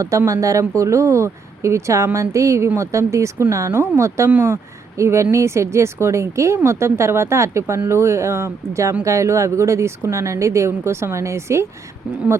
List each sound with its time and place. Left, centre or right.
0.3 s speech: right